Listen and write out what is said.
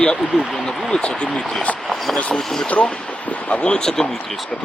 Моя улюблена вулиця Дмитрівська. Мене звуть Дмитро, а вулиця Дмитрівська.